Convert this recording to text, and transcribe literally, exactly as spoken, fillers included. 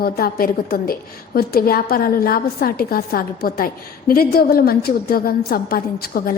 హోదా పెరుగుతుంది. వృత్తి వ్యాపారాలు లాభసాటిగా సాగిపోతాయి. నిరుద్యోగులు మంచి ఉద్యోగం సంపాదించుకోగలరు.